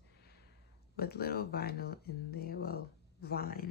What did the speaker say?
with little vinyl in there, well, vine.